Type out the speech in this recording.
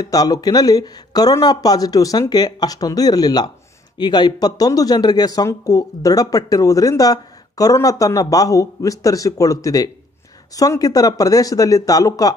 ತಾಲೂಕಿನಲ್ಲಿ corona positive ಸಂಖ್ಯೆ ಅಷ್ಟೊಂದು ಇರಲಿಲ್ಲ. ಈಗ 21 ಜನರಿಗೆ ಸೋಂಕು ದೃಢಪಟ್ಟಿರುವುದರಿಂದ ಕೊರೋನಾ ತನ್ನ ಬಾಹು ವಿಸ್ತರಿಸಿಕೊಳ್ಳುತ್ತಿದೆ. ಸೋಂಕಿತರ ಪ್ರದೇಶದಲ್ಲಿ ತಾಲೂಕಾ.